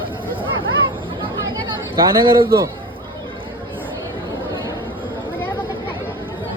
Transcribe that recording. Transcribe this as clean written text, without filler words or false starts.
काय नाही करत तो.